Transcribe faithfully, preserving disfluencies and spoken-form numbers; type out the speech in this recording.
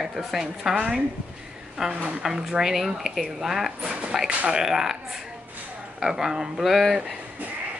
At the same time, um, I'm draining a lot, like a lot of um, blood.